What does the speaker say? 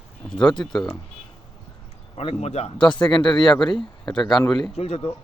জ্যোতি তো। অনেক মজা। 10 সেকেন্ডের ইয়া করি, একটা গান বলি। চলছে তো।